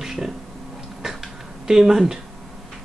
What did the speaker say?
Shit. Demon.